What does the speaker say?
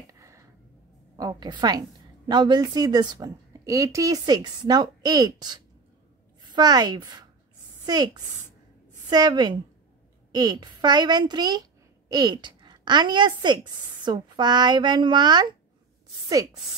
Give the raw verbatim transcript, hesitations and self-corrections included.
Okay, fine. Now we'll see this one. eighty-six. Now eight, five, six, seven, eight. five and three, eight. And here six. So five and one, six.